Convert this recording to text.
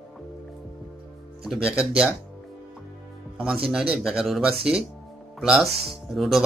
এইটো ব্ৰেকেট দিয়া, সমান চিহ্ন দেই, bracket root over 3 plus root over.